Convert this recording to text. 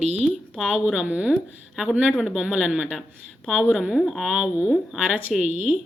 పావురము, అక్కడ ఉన్నటువంటి బొమ్మలు అనమాట. పావురము, ఆవు, అరచేయి.